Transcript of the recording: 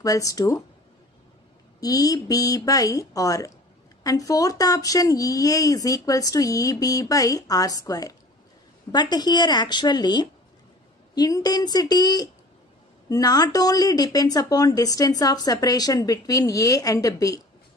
Equals to EB by R. And fourth option, EA is equals to EB by R square. But here actually intensity not only depends upon distance of separation between A and B.